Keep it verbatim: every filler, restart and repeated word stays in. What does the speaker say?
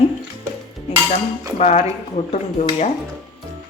एकदम बारीक घोटून घेऊया.